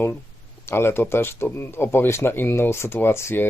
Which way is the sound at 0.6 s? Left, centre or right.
Left.